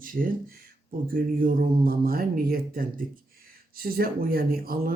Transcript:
İçin bugün yorumlamaya niyetlendik. Size uyanı alın.